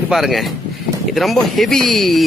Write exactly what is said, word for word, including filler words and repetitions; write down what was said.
பாருங்க, இது ரொம்ப ஹெவி.